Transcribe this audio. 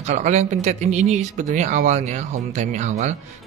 Kalau kalian pencet ini sebetulnya awalnya home time awal.